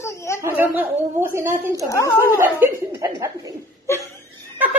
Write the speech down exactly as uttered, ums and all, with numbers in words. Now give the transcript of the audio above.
Hanggang maubusin natin to. Bilisan natin dadating.